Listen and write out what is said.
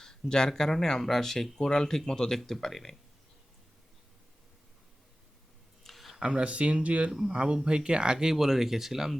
যার কারণে আমরা সেই কোরাল ঠিক মতো দেখতে পারি নাই। আমরা সিএনজির মাহবুব ভাইকে আগেই বলে রেখেছিলাম।